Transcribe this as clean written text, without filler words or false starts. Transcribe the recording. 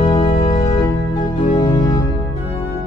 (no speech)